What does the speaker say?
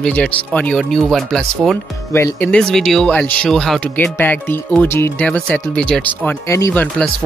Widgets on your new OnePlus phone? Well, in this video, I'll show how to get back the OG NeverSettle widgets on any OnePlus